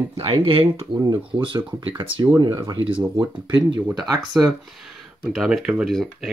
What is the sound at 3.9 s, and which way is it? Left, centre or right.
Speech, right.